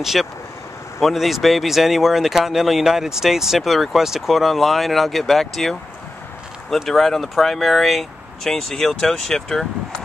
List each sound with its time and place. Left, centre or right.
0.0 s speech: centre